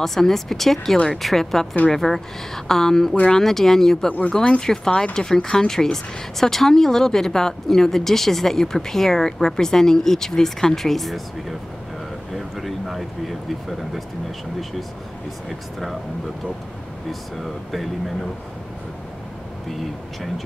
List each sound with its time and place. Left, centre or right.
0.0 s a woman's voice: centre
12.4 s speech: centre